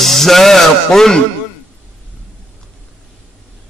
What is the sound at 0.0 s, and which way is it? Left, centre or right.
Speech, centre.